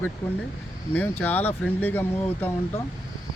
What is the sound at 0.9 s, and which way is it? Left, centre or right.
Speech, centre.